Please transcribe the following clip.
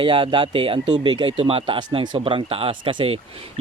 Kaya dati ang tubig ay tumataas ng sobrang taas kasi.